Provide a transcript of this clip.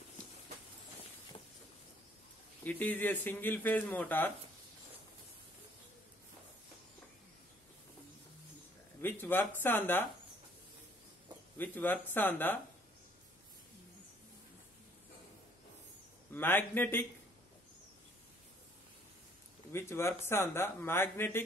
It is a single phase motor which works on the magnetic.